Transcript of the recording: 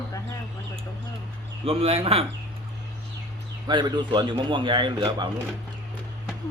ก็ห้างฝนก็ตกห้าง ลมแรงมาก ว่าจะไปดูสวนอยู่มะม่วงยายเหลือเปล่านู่น